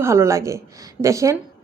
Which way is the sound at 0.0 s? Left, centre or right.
Centre.